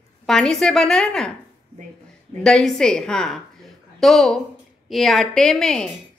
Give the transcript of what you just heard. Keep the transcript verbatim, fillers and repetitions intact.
पानी से बना है ना, दही से, हाँ। तो ये आटे में।